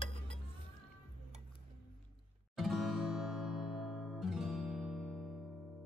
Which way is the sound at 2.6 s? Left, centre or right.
Centre.